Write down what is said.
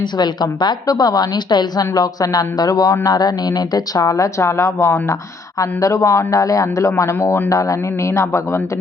Welcome back to Bhavani styles and blogs అండి. అందరూ బాగున్నారా? నేనైతే చాలా చాలా బాగున్నా. అందరూ బాగుండాలి, అందులో మనము ఉండాలని నేను ఆ భగవంతుని.